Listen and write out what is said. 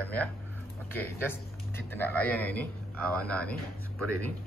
Ya. Okey, just kita nak layan yang ni, Awana ni, Super Red ni.